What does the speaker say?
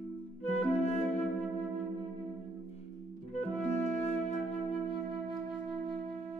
(no speech)